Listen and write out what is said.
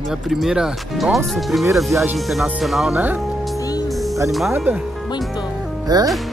Nossa primeira viagem internacional, né? Sim. Tá animada? Muito. É?